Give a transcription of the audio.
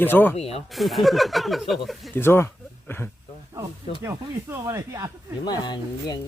กินโซ่ กินโซ่ เดี๋ยวมีโซ่มาเลยที่อ่ะ เดี๋ยวมาเลี้ยง